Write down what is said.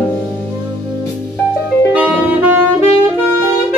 (no speech)